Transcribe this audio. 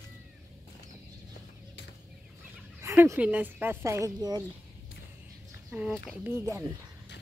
Pinaspasay gyud. Mga kaibigan.